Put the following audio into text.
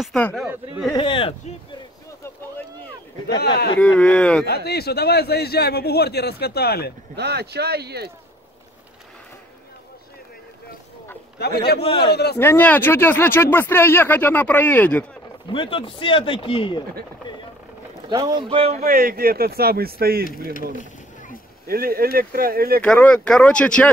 Привет! Джиперы все заполонили. Да. Привет. А ты что, давай заезжай, мы бугор тебе раскатали. Да, чай есть. Да мы тебе бугор раскатали. Не-не, если чуть быстрее ехать, она проедет. Мы тут все такие. Там он BMW, где этот самый стоит, блин, он. Электро. Короче, часть.